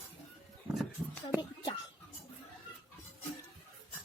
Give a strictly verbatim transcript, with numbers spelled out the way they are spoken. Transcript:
Sabi, cha.